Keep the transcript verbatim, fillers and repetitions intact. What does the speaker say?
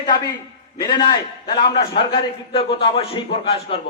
দাবি মেনে নেয়, তাহলে আমরা সরকারি কৃতজ্ঞতা অবশ্যই প্রকাশ করব।